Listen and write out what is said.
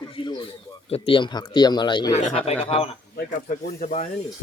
ก็เตรียมผักเตรียมอะไรอยู่นะฮะ ไปกะเพรานะ ไปกับสกุลสบายนะนี่